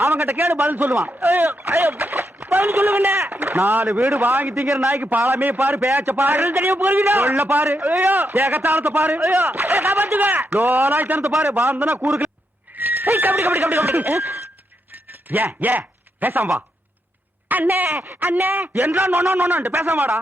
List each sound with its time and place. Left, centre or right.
0.0 s a sound: right
0.3 s a man's voice: right
0.7 s a man's voice: right
1.6 s a man's voice: right
4.4 s a man's voice: right
11.4 s a man's voice: right
12.7 s neigh: right
13.4 s a man's voice: right
17.5 s a man's voice: right